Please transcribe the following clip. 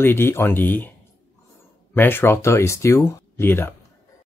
LED on the mesh router is still lit up.